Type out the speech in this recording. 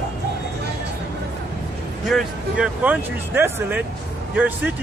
Your country is desolate, your city.